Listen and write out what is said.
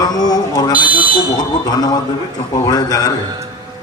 ମୁଁ ଅର୍ଗାନାଇଜରକୁ ବହୁତ ବହୁତ ଧନ୍ୟବାଦ ଦେବି। ଚମ୍ପୁଆ ଭଳିଆ ଜାଗାରେ।